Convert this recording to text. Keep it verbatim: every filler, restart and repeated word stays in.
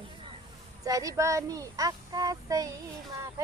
चरी बनी आकाशैमा।